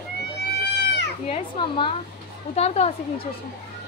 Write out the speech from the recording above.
Yes मम्मा, उतार दो आसिफ नीचे से।